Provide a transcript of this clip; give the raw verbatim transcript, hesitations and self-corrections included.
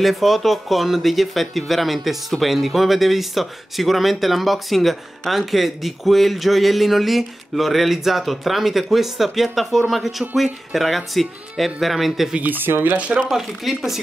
Le foto con degli effetti veramente stupendi. Come avete visto, sicuramente l'unboxing anche di quel gioiellino lì l'ho realizzato tramite questa piattaforma che ho qui e ragazzi è veramente fighissimo. Vi lascerò qualche clip.